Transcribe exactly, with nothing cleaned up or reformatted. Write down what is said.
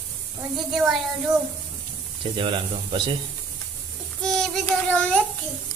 જેવાળો room. છે દેવાલાનો room. પછી? તે બીજો રૂમ નથી.